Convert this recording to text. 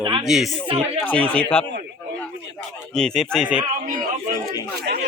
20 40 ครับ 20 40